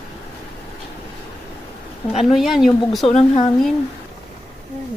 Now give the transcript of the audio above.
Ang ano yan, yung bugso ng hangin.